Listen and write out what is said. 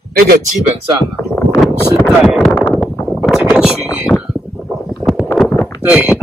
那个基本上啊，是在这个区域呢，对于。